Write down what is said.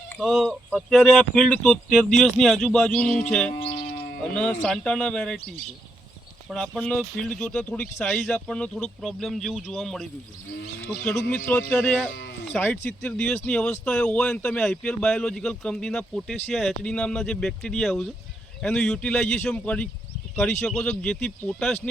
તો અત્યારે આ ફિલ્ડ 73 દિવસની આજુબાજુનું છે અને સાન્ટાના વેરાયટી છે, પણ આપણને ફિલ્ડ જોતા થોડીક સાઇઝ આપણને થોડુંક પ્રોબ્લેમ જેવું જોવા મળી રહ્યું છે. તો ખેડૂત મિત્રો, અત્યારે 60-70 દિવસની અવસ્થા એ હોય અને તમે આઈપીએલ બાયોલોજીકલ કંપનીના પોટેશિયા એચડી નામના જે બેક્ટેરિયા એવું છે એનું યુટિલાઇઝેશન કરી શકો છો, જેથી પોટાશની.